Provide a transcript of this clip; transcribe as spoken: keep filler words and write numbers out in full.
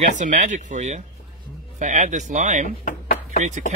Got some magic for you. If I add this lime, it creates a